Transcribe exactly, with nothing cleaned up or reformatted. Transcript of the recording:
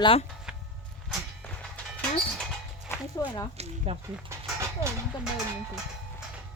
เหรอ ฮะ ไม่ช่วยเหรอ จับสิ เออมันก็เดินมันสิ